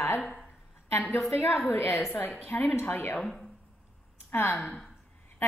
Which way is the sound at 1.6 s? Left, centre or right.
Left.